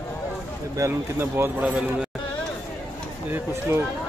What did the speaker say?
ये बैलून कितना बहुत बड़ा बैलून है। ये कुछ लोग।